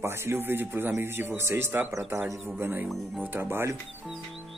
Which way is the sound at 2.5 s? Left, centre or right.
Right.